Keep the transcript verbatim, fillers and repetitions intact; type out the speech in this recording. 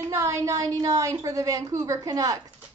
nine ninety-nine for the Vancouver Canucks,